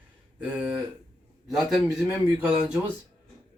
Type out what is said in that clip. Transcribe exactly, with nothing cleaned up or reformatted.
Ee, zaten bizim en büyük kazancımız.